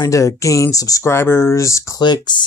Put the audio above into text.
Trying to gain subscribers, clicks,